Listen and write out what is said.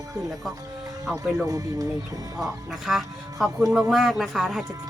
ขึ้นแล้วก็เอาไปลงดินในถุงเพาะนะคะ ขอบคุณมากๆนะคะ ถ้าจะติด